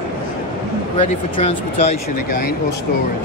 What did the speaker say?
Ready for transportation again or storage.